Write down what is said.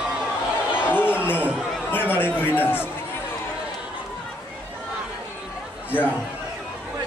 Wuuno, mwebale kwidha. Yeah.